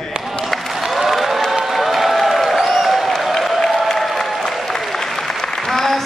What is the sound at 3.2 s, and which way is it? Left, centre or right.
Applause, centre.